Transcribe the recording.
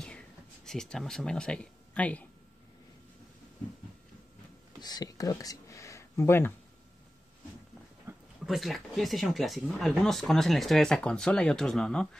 Sí, está más o menos ahí. Ahí. Sí, creo que sí. Bueno. Pues la PlayStation Classic, ¿no? Algunos conocen la historia de esa consola y otros no, ¿no?